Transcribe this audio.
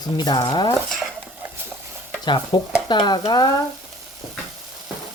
줍니다. 자, 볶다가.